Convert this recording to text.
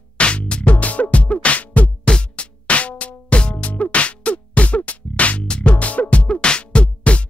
(no speech)